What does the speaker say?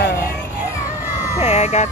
Okay, I got